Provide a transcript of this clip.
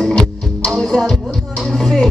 Always that look on your face.